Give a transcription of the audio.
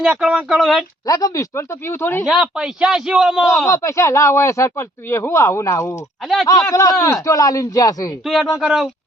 નીકળવાનું કરો હેડ. લાગે બિસ્ટોલ તો પીવું થોડી. અલ્યા પૈસા છે ઓમાં. ઓમાં પૈસા લાવો સરપંચ, તું એ હું આવું ના આવું. આ અલ્યા ક્યાં છે? પેલા બિસ્ટોલ આલીને જ્યાં છે. તું એડવાન્સ કરાવ.